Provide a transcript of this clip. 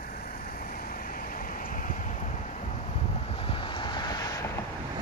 (no speech)